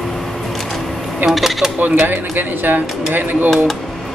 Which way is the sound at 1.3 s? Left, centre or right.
Centre.